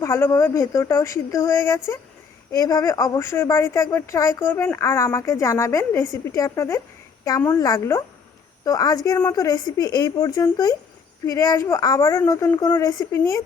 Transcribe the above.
ভালোভাবে ভেতরটাও সিদ্ধ হয়ে গেছে। এইভাবে অবশ্যই বাড়িতে একবার ট্রাই করবেন আর আমাকে জানাবেন রেসিপিটি আপনাদের কেমন লাগলো। তো আজকের মতো রেসিপি এই পর্যন্তই। ফিরে আসবো আবারও নতুন কোনো রেসিপি নিয়ে।